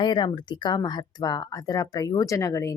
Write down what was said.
ಮೃತ್ತಿಕಾ ಮಹತ್ವ, ಅದರ ಪ್ರಯೋಜನಗಳೇನು?